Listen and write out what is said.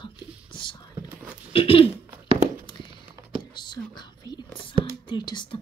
Comfy inside. They're so comfy inside. They're just the